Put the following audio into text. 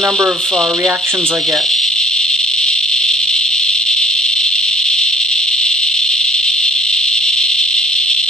Number of reactions I get.